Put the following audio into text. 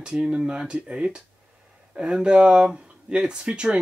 1998, and yeah, it's featuring